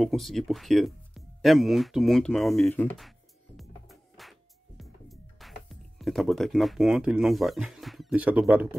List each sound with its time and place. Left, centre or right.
0.0 s music: centre